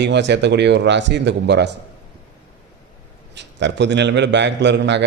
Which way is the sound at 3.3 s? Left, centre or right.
Right.